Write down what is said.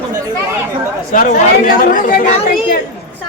Sir, ward member.